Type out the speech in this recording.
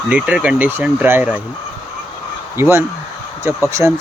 Litre condition dry राहील. Even तुमच्या पक्ष्यांचं.